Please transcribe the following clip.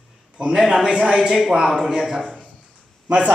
ผมแนะนำให้ใช้ check valve ตัวนี้ครับ มาใส่